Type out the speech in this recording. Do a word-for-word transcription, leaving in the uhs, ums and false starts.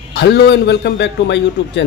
Hello and welcome back to my YouTube channel.